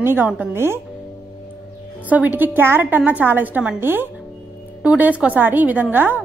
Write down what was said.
ఉంటుంది. సో వీటికి క్యారెట్ అన్న చాలా ఇష్టం అండి. 2 డేస్కి ఒకసారి ఈ విధంగా.